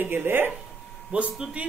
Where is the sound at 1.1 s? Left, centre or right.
Centre.